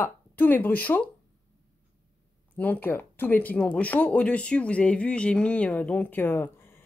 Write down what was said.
Tous mes Brusho. Donc, tous mes pigments Brusho. Au-dessus, vous avez vu, j'ai mis.